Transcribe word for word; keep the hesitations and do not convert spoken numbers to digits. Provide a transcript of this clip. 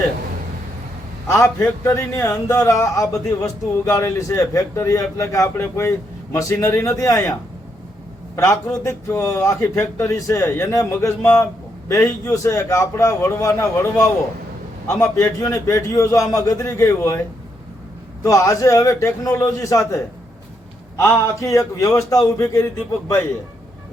આ ફેક્ટરીની અંદર આ આ બધી વસ્તુ ઉગાડેલી છે. ફેક્ટરી એટલે કે આપણે કોઈ મશીનરી નથી, અહીંયા પ્રાકૃતિક અ, આખી ફેક્ટરી છે. એને મગજમાં બેહી ગયું છે કે આપણા વડવાના વડવાઓ આમાં પેઢીઓની પેઢીઓ જો આમાં ગદરી ગઈ હોય તો આજે હવે ટેકનોલોજી સાથે આ આખી એક વ્યવસ્થા ઊભી કરી દીપકભાઈએ.